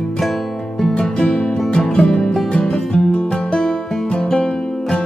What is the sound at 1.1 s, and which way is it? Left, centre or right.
Music, centre.